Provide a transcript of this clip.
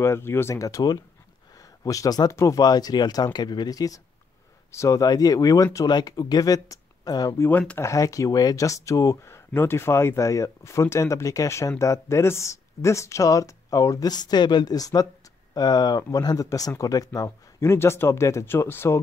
Were using a tool which does not provide real-time capabilities. So the idea, we want to like give it, we want a hacky way just to notify the front-end application that there is this chart or this table is not 100% correct now. You need just to update it. So.